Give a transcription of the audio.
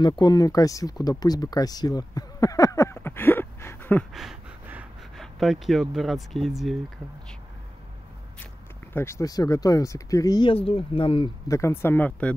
На конную косилку, да пусть бы косила. Такие вот дурацкие идеи, короче. Так что все, готовимся к переезду. Нам до конца марта, я